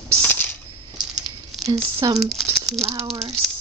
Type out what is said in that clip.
And some flowers.